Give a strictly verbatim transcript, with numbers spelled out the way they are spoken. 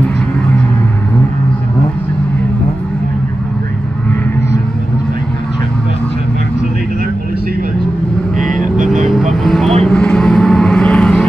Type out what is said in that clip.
But uh, back to the leader though, Ollie Sievers in the no one one five.